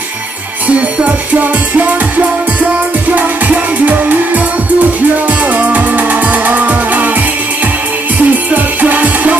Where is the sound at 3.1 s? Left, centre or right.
Right.